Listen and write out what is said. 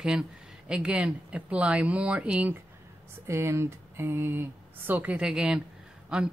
Can again apply more ink and soak it again.